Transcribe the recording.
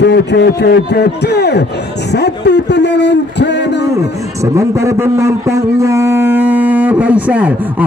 Satu tendangan channel. Sementara pun nampaknya Faisal.